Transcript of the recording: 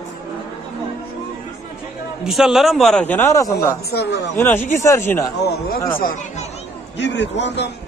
Gisarlar ham bor ekan arasında. Gusarlar ham. Yine şu gisar shina. Ava, bular gusar. Gibrid Vandam.